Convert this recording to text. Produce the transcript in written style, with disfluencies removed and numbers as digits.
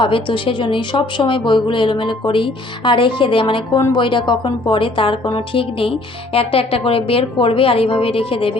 হবে, তো সেজন্যই সব সময় বইগুলো এলোমেলো করেই আর রেখে দেয়, মানে কোন বইটা কখন পড়ে তার কোনো ঠিক নেই, একটা একটা করে বের করবে আর এইভাবে রেখে দেবে।